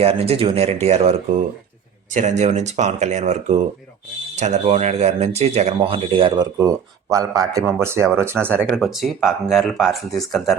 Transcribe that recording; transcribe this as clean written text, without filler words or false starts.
నుంచి జూనియర్ ఎన్టీఆర్ వరకు, చిరంజీవి నుంచి పవన్ కళ్యాణ్ వరకు, చంద్రబాబు నాయుడు గారి నుంచి జగన్మోహన్ రెడ్డి గారి వరకు, వాళ్ళ పార్టీ మెంబర్స్ ఎవరు వచ్చినా సరే ఇక్కడికి వచ్చి పాకం గారెలు పార్సల్ తీసుకెళ్తారు.